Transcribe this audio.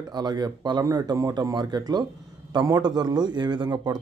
అలాగే పలమనేరు టమోటా మార్కెట్లో టమోటా ధరలు ఏ విధంగా పడుతున్నాయి.